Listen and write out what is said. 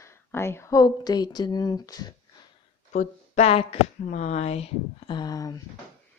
I hope they didn't put back my